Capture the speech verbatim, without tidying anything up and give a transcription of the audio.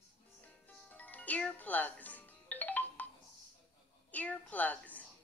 Earplugs. Earplugs.